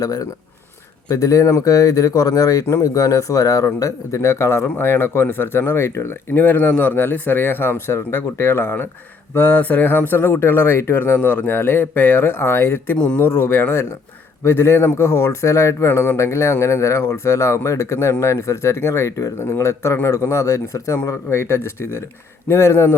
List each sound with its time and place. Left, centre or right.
0.0 s speech: left
13.0 s speech: centre
13.2 s speech: left